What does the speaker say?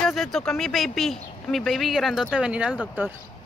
Le tocó a mi baby grandote venir al doctor.